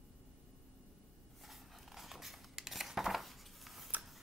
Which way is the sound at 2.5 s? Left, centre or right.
Centre.